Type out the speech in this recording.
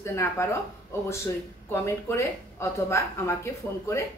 না পারো অবশ্যই কমেন্ট করে অথবা আমাকে ফোন করে।